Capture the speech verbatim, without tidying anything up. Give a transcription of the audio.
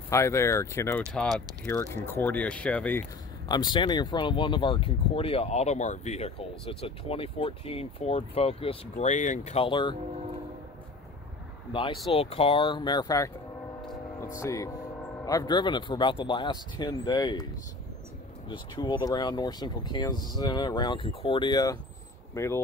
Hi there, Ken Otott here at Concordia Chevy. I'm standing in front of one of our Concordia Automart vehicles. It's a twenty fourteen Ford Focus, gray in color. Nice little car. Matter of fact, let's see. I've driven it for about the last ten days. Just tooled around north central Kansas in it, around Concordia, made a little